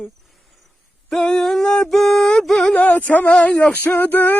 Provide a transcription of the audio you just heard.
Deyirlər bülbülə çəmən yaxşıdır.